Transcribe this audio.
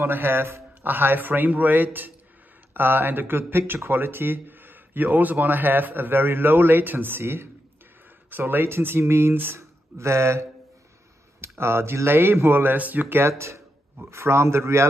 Want to have a high frame rate and a good picture quality. You also want to have a very low latency. So latency means the delay, more or less, you get from the reality.